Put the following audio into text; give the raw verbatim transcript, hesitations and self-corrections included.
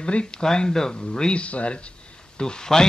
Every kind of research to find.